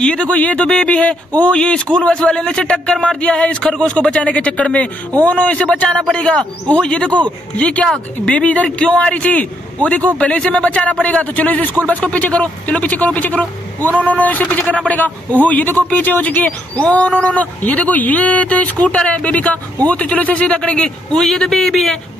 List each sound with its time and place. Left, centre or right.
0.0 s a man's voice: left
16.7 s a man's voice: left
21.4 s speech: centre